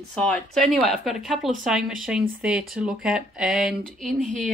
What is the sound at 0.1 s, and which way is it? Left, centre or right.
Speech, centre.